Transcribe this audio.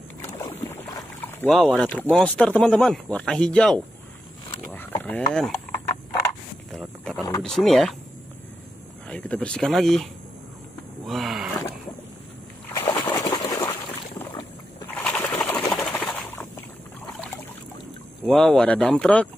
Wow, ada truk monster teman-teman, warna hijau. Wah, keren. Kita letakkan dulu di sini ya. Ayo kita bersihkan lagi. Wow. Wow, ada dump truck.